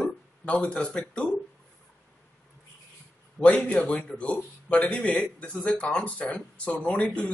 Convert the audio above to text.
Now with respect to y we are going to do, but anyway this is a constant, so no need to